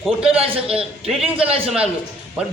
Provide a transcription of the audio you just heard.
खोटं licence, ट्रेडिंगचं licence आलं पण.